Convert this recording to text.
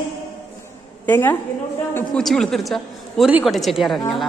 ஏங்க பூச்சி விழுந்துருச்சா? உறுதிக்கோட்டை செட்டியாரா நீங்களா?